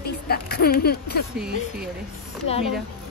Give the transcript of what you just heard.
Artista. Sí, sí eres. Claro. Mira.